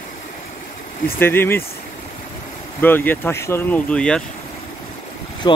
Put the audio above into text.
İstediğimiz bölge, taşların olduğu yer. Şu